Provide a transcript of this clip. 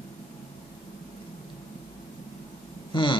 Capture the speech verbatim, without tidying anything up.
Hmm.